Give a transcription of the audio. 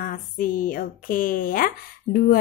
Oke ya. Dua.